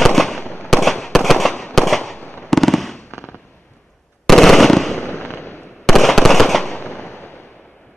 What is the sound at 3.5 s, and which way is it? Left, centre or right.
Fireworks, left.